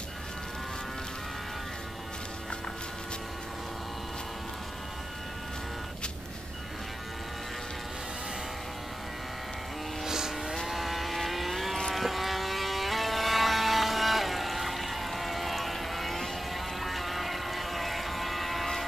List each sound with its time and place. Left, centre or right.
10.0 s vehicle: centre
10.5 s vehicle: centre